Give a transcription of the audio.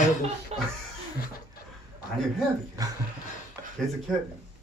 아니, 해야 돼. 계속 해야 돼.